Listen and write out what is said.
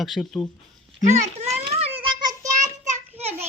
अक्षर तू. हा, तुम्हाला मोहर दाखवते आधीच अक्षर.